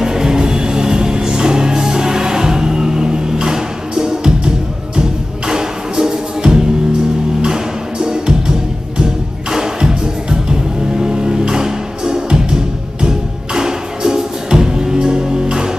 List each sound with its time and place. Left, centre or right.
0.0 s music: centre
5.5 s music: centre
11.0 s music: right